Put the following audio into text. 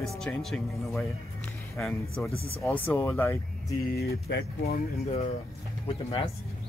Is changing in a way. And so this is also like the back one with the mask.